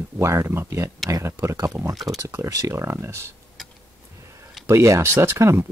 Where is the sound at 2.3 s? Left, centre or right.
Right.